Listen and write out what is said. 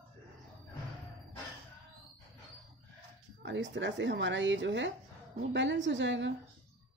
और इस तरह से हमारा ये जो है वो बैलेंस हो जाएगा।